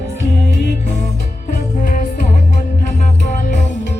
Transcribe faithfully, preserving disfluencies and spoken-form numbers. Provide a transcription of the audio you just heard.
สีทองพระครูโสพลธรรมกรลง